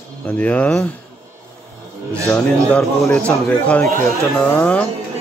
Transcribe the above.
Ania zanin dar 9 leh chanve khan inkhel tan a.